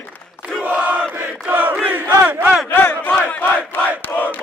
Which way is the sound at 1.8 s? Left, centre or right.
Right.